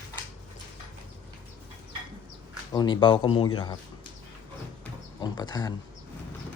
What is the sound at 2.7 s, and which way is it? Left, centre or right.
Speech, centre.